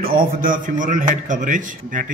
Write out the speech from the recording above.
Of the femoral head coverage, that